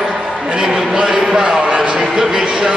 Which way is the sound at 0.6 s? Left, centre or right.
Centre.